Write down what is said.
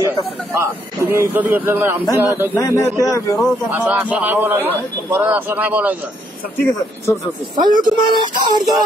हा, तुम्ही विकत घेतलेलं नाही आमच्या. नाही नाही, ते विरोध असं नाही बोलायचं, परत असं नाही बोलायचं. सर, ठीक आहे sir. Sir sir sir. संयुक्त महाराष्ट्र.